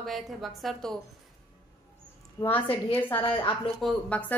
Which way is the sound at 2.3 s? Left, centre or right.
Centre.